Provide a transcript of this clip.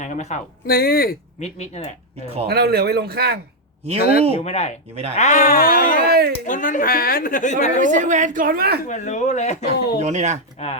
งก็ไม่เข้า นี่ มิดมิดนั่นแหละ มิดคอ งั้นเราเหลือไว้ลงข้าง หิว ฮิวไม่ได้ หิวไม่ได้ อ้าว เฮ้ย คนมันแผน ทำไมไม่ใช่แวนก่อนวะ มันรู้เลย โอ้ โยนนี่นะ อ่า